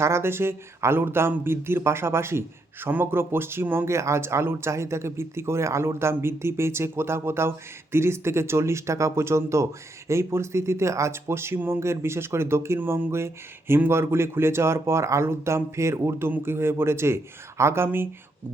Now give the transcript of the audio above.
সারা দেশে আলুর দাম বৃদ্ধির পাশাপাশি সমগ্র পশ্চিমবঙ্গে আজ আলুর চাহিদাকে ভিত্তি করে আলুর দাম বৃদ্ধি পেয়েছে কোথাও কোথাও 30 থেকে 40 টাকা পর্যন্ত। এই পরিস্থিতিতে আজ পশ্চিমবঙ্গের বিশেষ করে দক্ষিণবঙ্গে হিমঘরগুলি খুলে যাওয়ার পর আলুর দাম ফের ঊর্ধ্বমুখী হয়ে পড়েছে। আগামী